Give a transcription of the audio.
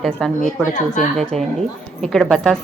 పెట్టేస్తాను, మీరు కూడా చూసి ఎంజాయ్ చేయండి. ఇక్కడ బత్తాస్.